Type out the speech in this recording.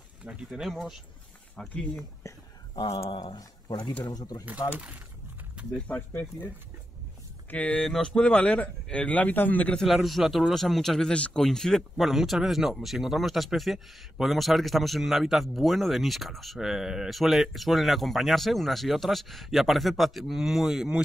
Aquí tenemos, aquí, por aquí tenemos otro setal de esta especie que nos puede valer. El hábitat donde crece la rúsula torulosa muchas veces coincide, bueno, muchas veces no, si encontramos esta especie podemos saber que estamos en un hábitat bueno de níscalos. Suelen acompañarse unas y otras y aparecer muy, muy